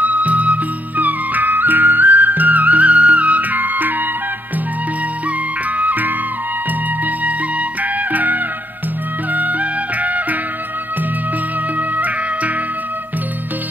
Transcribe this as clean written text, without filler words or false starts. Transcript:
(no speech)